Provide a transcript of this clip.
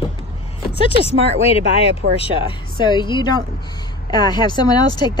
Such a smart way to buy a Porsche. So you don't have someone else take